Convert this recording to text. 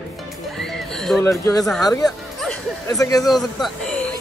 दो लड़कियों के साथ हार गया, ऐसा कैसे हो सकता?